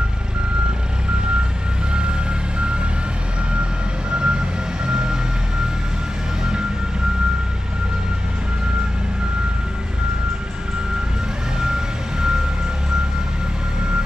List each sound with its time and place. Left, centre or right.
4.1 s vehicle: right
11.6 s vehicle: centre